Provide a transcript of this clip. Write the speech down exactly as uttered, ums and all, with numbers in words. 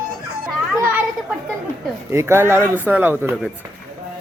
अरे, ते पटकन फुटतं. एका लावला, दुसरा लावतो लगेच.